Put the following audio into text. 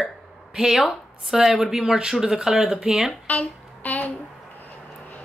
Pale, so that it would be more true to the color of the pan. And.